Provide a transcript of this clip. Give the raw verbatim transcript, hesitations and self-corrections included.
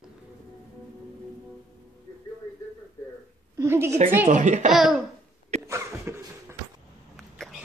Moet ik het Zeg het dan, zeggen? Ja. Oh.